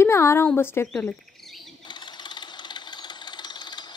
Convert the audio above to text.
मैं आ रहा हूँ बस ट्रैक्टर लेके।